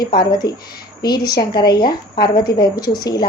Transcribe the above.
పార్వతి. వీరి శంకరయ్య పార్వతి వైపు చూసి ఇలా.